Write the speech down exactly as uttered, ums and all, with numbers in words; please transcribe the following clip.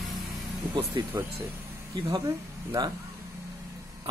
উপস্থিত হচ্ছে। কিভাবে না?